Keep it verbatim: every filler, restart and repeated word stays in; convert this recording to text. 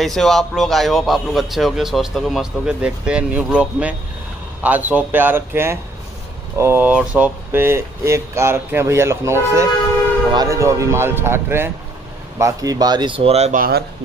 कैसे हो आप लोग? I hope आप लोग अच्छे होंगे, स्वस्थ होंगे, मस्त होंगे। देखते हैं न्यू ब्लॉग में। आज शॉप पे आ रखे हैं और शॉप पे एक आ रखे हैं भैया लखनऊ से हमारे, जो अभी माल छाट रहे हैं। बाकी बारिश हो रहा है बाहर।